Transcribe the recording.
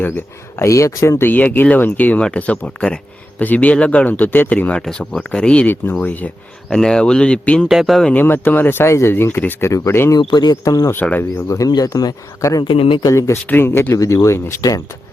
શકે. આ એક છે ને તો એક 11 કેવી માટે સપોર્ટ કરે, પછી બે લગાડો ને તો 33 માટે સપોર્ટ કરે, એ રીતનું હોય છે. અને ઓલું જે પિન ટાઈપ આવે ને એમાં તમારે સાઇઝ જ ઇન્ક્રીઝ કરવી પડે, એની ઉપર એક તમે ન ચડાવી શકો, સમજ્યા તમે? કારણ કે એની મિકેનિકલ સ્ટ્રિંગ એટલી બધી હોય ને સ્ટ્રેન્થ.